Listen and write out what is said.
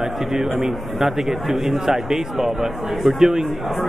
To do, I mean, not to get too inside baseball, but we're doing